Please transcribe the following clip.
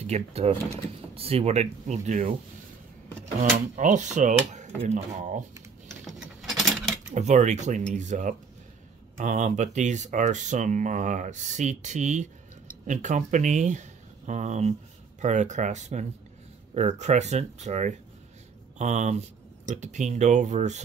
To get to see what it will do. Also in the haul, I've already cleaned these up, but these are some CT and Company, part of Craftsman, or Crescent, sorry, with the peened over.